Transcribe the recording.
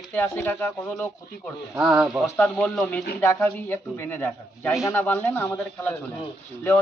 দেখতে আসে কাকা, কত লোক ক্ষতি করতে। হ্যাঁ হ্যাঁ। ওস্তাদ বললো ম্যাজিক দেখাবি, একটু বেনে দেখাবি, জায়গা না বানলে না আমাদের খেলা চলে না।